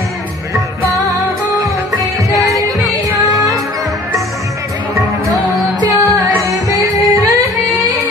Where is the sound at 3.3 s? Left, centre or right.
Right.